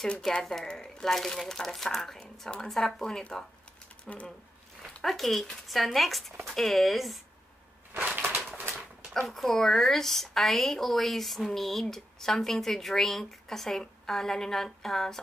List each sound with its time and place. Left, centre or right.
0.0 s a woman's voice: centre
8.5 s bird: right
9.3 s a woman's voice: centre